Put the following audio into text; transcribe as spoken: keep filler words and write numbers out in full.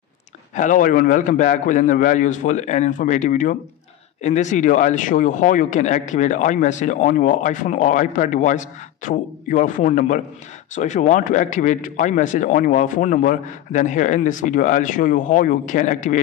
Hello everyone, welcome back with another very useful and informative video. In this video, I'll show you how you can activate iMessage on your iPhone or iPad device through your phone number. So if you want to activate iMessage on your phone number, then here in this video I'll show you how you can activate.